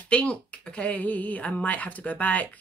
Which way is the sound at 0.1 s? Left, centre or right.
Centre.